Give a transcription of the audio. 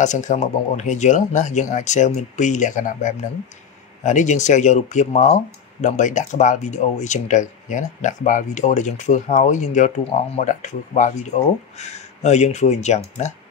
សង្ឃឹមមកបងប្អូនគ្នាយល់ណាយើងអាច save មានពីរលក្ខណៈបែបហ្នឹង។អានេះយើង save យករូបភាពមកដើម្បីដាក់ក្បាលវីដេអូអីចឹងទៅអញ្ចឹងណាដាក់ក្បាលវីដេអូដែលយើងធ្វើហើយយើងយកតួអង្គមកដាក់ធ្វើក្បាលវីដេអូយើងធ្វើអញ្ចឹងណា។